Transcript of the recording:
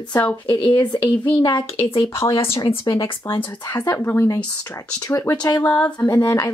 So it is a V-neck, it's a polyester and spandex blend, so it has that really nice stretch to it, which I love. And then I